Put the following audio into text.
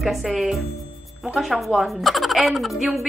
Kasi mukha siyang wand. And yung